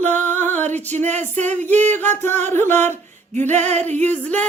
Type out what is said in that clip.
İçine sevgi katarlar, güler yüzler.